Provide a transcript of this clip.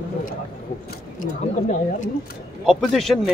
Opposition ने।